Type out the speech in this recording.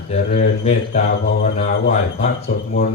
เจริญเมตตาภาวนา ไหว้พระสวดมนต์